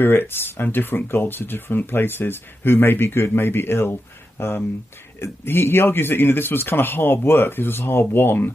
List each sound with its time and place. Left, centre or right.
0.0 s speech: left